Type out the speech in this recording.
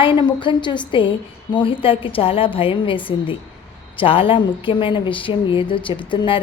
ఆయన ముఖం చూస్తే మోహితాకి చాలా భయం వేసింది. చాలా ముఖ్యమైన విషయం ఏదో చెబుతున్నారని.